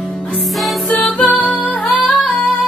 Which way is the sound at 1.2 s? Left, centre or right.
Left.